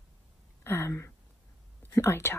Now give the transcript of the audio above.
An eye chart.